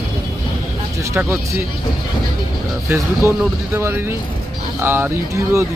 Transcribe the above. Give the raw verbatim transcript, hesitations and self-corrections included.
চেষ্টা করছি। ফেসবুকেও লোড দিতে পারিনি আর ইউটিউবেও।